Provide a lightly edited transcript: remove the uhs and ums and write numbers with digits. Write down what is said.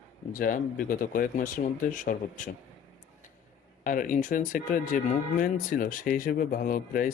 যা বিগত কয়েক মাসের মধ্যে সর্বোচ্চ। আর ইন্স্যুরেন্স সেক্টরের যে মুভমেন্ট ছিল, সেই হিসেবে ভালো প্রাইস।